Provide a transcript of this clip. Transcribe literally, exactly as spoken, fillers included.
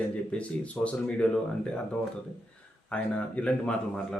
అని చెప్పేసి సోషల్ మీడియాలో అంటే అర్థమవుతుంది. ఆయన ఇలాంటి మాటలు మాట్లాడుతున్నారు.